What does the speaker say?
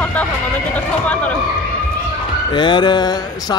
Halda áfram, þá myndi þetta koma á endanum. Er